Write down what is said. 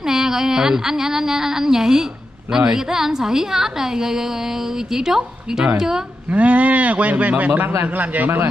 Nè rồi anh Nhị. Anh Nhị tới anh Sĩ hết rồi, chị Trúc, chị Trinh chưa? Nè, quen. Mở mắt ra. Làm vậy. Mở mắt ra.